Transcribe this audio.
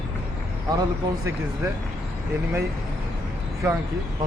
Aralık 18'de elime şu anki.